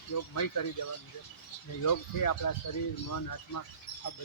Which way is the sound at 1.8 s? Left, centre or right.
Left.